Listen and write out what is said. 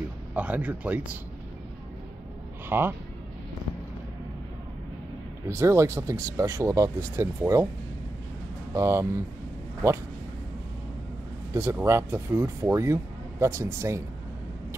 100 plates? Huh? Is there like something special about this tin foil? What? Does it wrap the food for you? That's insane.